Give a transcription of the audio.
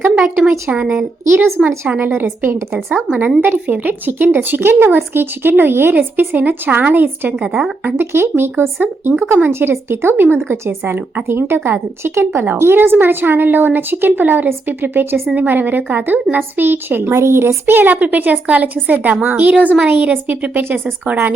Welcome back to my channel. ఈ రోజు మన ఛానల్లో రెసిపీ ఏంటో తెలుసా? మనందరి favourite chicken recipe. Chicken lovers కి చికెన్ లో ఏ రెసిపీస్ అయినా చాలా ఇష్టం కదా. అందుకే మీకోసం ఇంకొక మంచి రెసిపీతో మీ ముందుకు వచ్చేసాను. అదేంటో కాదు, చికెన్ పులావ్. ఈ రోజు మన ఛానల్లో ఉన్న chicken pulao recipe prepare చేసింది మరెవరో కాదు, నా స్వీట్ చెల్లి. మరి ఈ రెసిపీ ఎలా ప్రిపేర్ చేసుకోవాలో చూసేద్దామా? ఈ రోజు మన ఈ రెసిపీ ప్రిపేర్ చేసేసుకోవడానికి